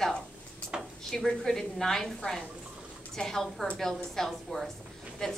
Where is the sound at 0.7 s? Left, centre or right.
Centre.